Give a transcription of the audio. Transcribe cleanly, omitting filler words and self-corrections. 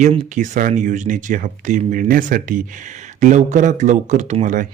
PM किसान योजनेचे हप्ते मिळण्यासाठी लवकरात लवकर तुम्हाला.